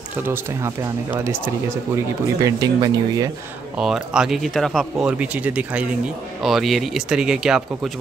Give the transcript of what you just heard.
तो दोस्तों यहाँ पे आने के बाद इस तरीके से पूरी की पूरी पेंटिंग बनी हुई है और आगे की तरफ आपको और भी चीज़ें दिखाई देंगी। और ये इस तरीके के आपको कुछ।